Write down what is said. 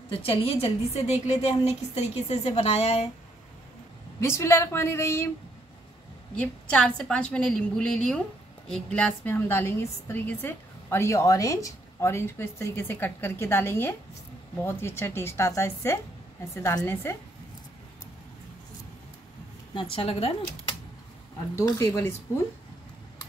तो चलिए जल्दी से देख लेते हैं हमने किस तरीके से इसे बनाया है। बिस्मिल्लाहिर्रहमानिर्रहीम। ये 4 से 5 मैंने नींबू ले ली हूँ, एक गिलास में हम डालेंगे इस तरीके से। और ये ऑरेंज को इस तरीके से कट करके डालेंगे, बहुत ही अच्छा टेस्ट आता है इससे, ऐसे डालने से इतना अच्छा लग रहा है ना। और 2 टेबल स्पून।